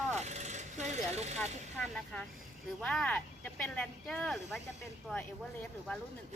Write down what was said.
ช่วยเหลือลูกค้าทุกท่านนะคะ หรือว่าจะเป็นแรนเจอร์หรือว่าจะเป็นตัวเอเวอเรสต์หรือว่ารุ่นอื่น